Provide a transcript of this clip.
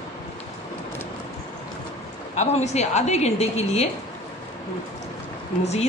अब हम इसे आधे घंटे के लिए मज़ीद।